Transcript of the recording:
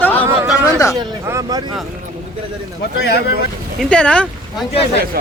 ఇంతేనా?